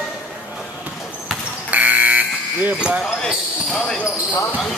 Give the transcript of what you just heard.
Yeah, Black.